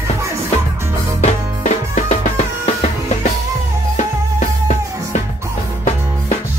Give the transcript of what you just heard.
(no speech)